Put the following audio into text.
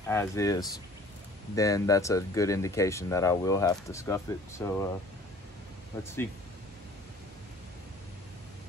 As is, then that's a good indication that I will have to scuff it. So let's see.